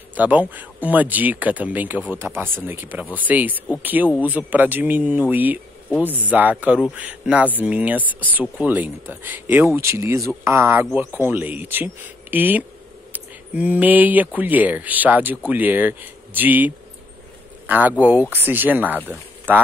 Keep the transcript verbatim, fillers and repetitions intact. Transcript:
Tá bom? Uma dica também que eu vou tá passando aqui pra vocês, o que eu uso pra diminuir os ácaros nas minhas suculentas. Eu utilizo a água com leite e meia colher, chá de colher de água oxigenada, tá?